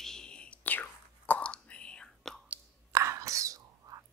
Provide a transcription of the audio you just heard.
Vídeo comendo a sua.